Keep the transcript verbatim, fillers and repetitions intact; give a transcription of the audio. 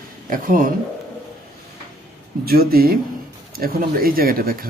এখন যদি এখন আমরা এই জায়গাটা ব্যাখ্যা।